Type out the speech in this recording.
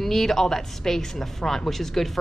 Need all that space in the front, which is good for